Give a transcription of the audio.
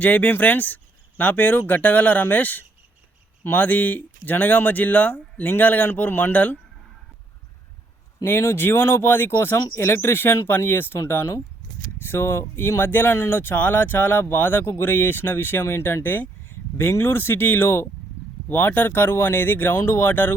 జై భీమ్ ఫ్రెండ్స్, నా పేరు గట్టగల రమేష్. మాది జనగామ జిల్లా లింగాలఘన్పూర్ మండల్. నేను జీవనోపాధి కోసం ఎలక్ట్రీషియన్ పని చేస్తుంటాను. సో ఈ మధ్యలో నన్ను చాలా చాలా బాధకు గురి చేసిన విషయం ఏంటంటే, బెంగళూరు సిటీలో వాటర్ కరువు అనేది, గ్రౌండ్ వాటర్.